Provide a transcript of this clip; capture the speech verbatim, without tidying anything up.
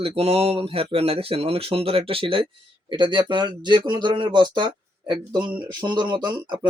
কোনো হেরফের নাই, দেখছেন অনেক সুন্দর একটা সেলাই। এটা দিয়ে আপনার যে কোনো ধরনের বস্তা একদম সুন্দর মতন আপনার।